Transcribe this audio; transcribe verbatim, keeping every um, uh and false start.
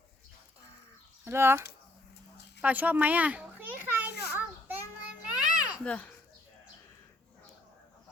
เหรอ เปาชอบไหมอ่ะ ขี้ใครหนูออกเต็มเลยแม่ เหรอ